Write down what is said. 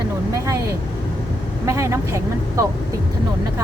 ถนนไม่ให้น้ำแข็งมันเกาะติดถนนนะคะ